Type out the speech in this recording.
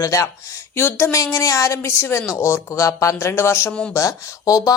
യുദ്ധം എങ്ങനെ ആരംഭിച്ചുവെന്ന് ഓർക്കുക. 12 വർഷം മുമ്പ്.